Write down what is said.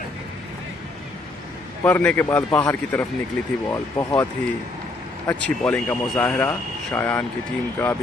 पड़ने के बाद बाहर की तरफ निकली थी बॉल। बहुत ही अच्छी बॉलिंग का मुजाहरा शायान की टीम का।